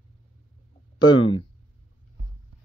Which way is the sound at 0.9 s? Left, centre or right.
Centre.